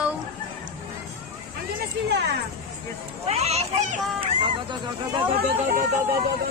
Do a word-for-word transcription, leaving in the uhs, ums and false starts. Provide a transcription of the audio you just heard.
Andiyan na sila. Go, go, go, go, go, go, go, go, go, go, go.